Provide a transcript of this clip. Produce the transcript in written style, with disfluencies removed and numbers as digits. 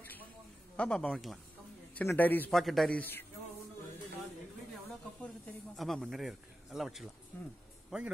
ஆமாம் ஆமாம், வாங்கிக்கலாம். சின்ன diaries, packet diaries. எவ்வளோ கப்பு இருக்கு தெரியுமா? ஆமாம் ஆமாம், நிறைய இருக்குது, எல்லாம் வச்சிடலாம். வாங்கிடும்.